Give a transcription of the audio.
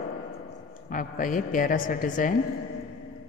आपका ये प्यारा सा डिज़ाइन।